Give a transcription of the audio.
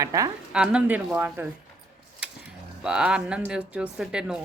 అన్నం తిని బాగుంటుంది. బాగా అన్నం చూస్తుంటే.